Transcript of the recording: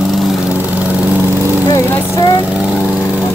Okay, nice turn.